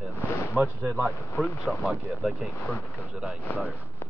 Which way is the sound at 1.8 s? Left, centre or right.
Right.